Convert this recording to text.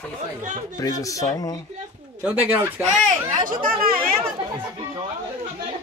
Presa só no... Tem um degrau de cá. Ei, ajuda lá ela.